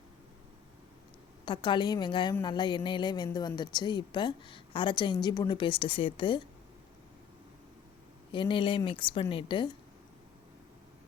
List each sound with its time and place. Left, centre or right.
1.5 s a woman's voice: centre
8.3 s a woman's voice: centre